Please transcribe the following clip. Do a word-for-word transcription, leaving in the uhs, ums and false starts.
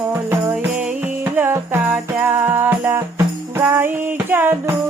मोल येईल का त्याला? गाईच्या.